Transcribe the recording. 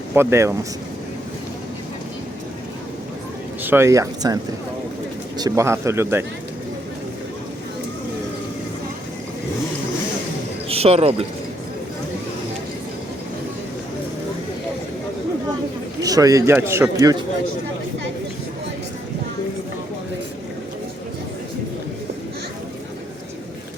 Подивимось. Що і як в центрі? Чи багато людей? Що роблять? Що їдять, що п'ють?